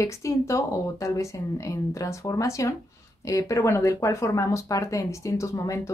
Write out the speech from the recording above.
Extinto o tal vez en transformación, pero bueno, del cual formamos parte en distintos momentos.